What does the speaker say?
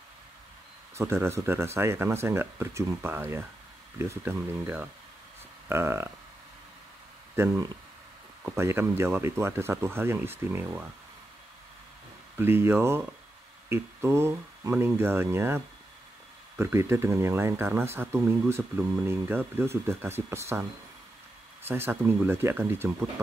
saudara-saudara saya, karena saya nggak berjumpa ya, beliau sudah meninggal. Dan kebanyakan menjawab itu ada satu hal yang istimewa. Beliau itu meninggalnya berbeda dengan yang lain karena satu minggu sebelum meninggal beliau sudah kasih pesan, saya satu minggu lagi akan dijemput.